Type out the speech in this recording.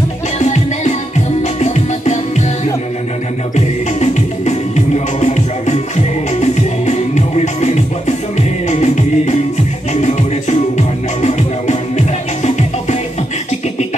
Llevarme la cama, cama, cama. No, no, no, no, no, no, baby. You know I drive you crazy. No ifs, ands, buts, or maybes. You know that you wanna, wanna, wanna. Okay, chiquitita.